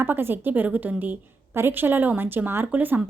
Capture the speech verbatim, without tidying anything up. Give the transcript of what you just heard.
జ్ఞాపక శక్తి పెరుగుతుంది. పరీక్షలలో మంచి మార్కులు సంప.